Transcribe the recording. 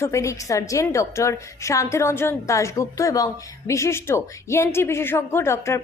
Orthopaedic surgeon doctor Shantiranjan Dasgupta এবং বিশিষ্ট ENT বিশেষজ্ঞ ডক্টর।